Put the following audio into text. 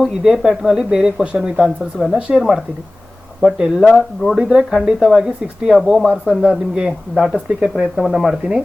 ಇದೇ ಪ್ಯಾಟ್ರನಲ್ಲಿ ಬೇರೆ question with ಆನ್ಸರ್ಸ್ಗಳನ್ನು share ಮಾಡ್ತೀನಿ. ಬಟ್ ಎಲ್ಲ ನೋಡಿದರೆ ಖಂಡಿತವಾಗಿ 60 ಅಬೋವ್ ಮಾರ್ಕ್ಸನ್ನು ನಿಮಗೆ ದಾಟಿಸ್ಲಿಕ್ಕೆ ಪ್ರಯತ್ನವನ್ನು ಮಾಡ್ತೀನಿ.